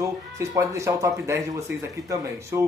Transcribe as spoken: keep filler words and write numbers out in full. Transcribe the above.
Vocês podem deixar o top dez de vocês aqui também, show?